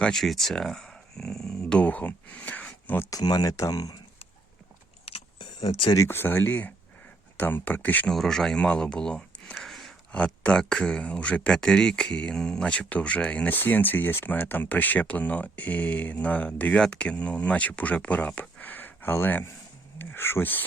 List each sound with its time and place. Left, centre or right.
0.0 s speech: centre; by 3.1 s left
3.1 s speech: left
5.4 s a sound: left
6.1 s speech: left
8.1 s speech: centre
9.6 s a sound: centre
10.1 s speech: centre